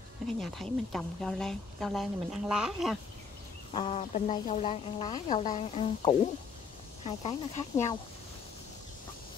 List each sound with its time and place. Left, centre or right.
0.4 s a woman's voice: centre
3.7 s speech: centre